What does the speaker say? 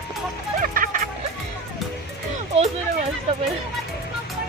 Also naman, stop it.